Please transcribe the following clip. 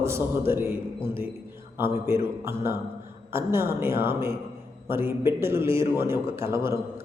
సహోదరి ఉంది, ఆమె పేరు అన్న. అన్న అనే ఆమె మరి బిడ్డలు లేరు అనే ఒక కలవరం.